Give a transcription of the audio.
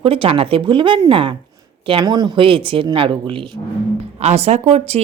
করে জানাতে ভুলবেন না কেমন হয়েছে নাড়ুগুলি। আশা করছি।